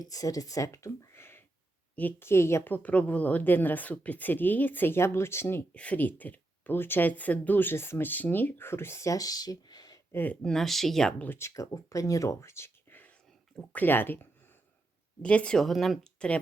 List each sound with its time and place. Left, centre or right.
0.0 s a woman's voice: left
2.6 s speech: left
5.7 s speech: centre; by 10.0 s left
10.1 s speech: left
10.4 s speech: centre
11.3 s speech: left
15.2 s speech: centre
16.2 s speech: centre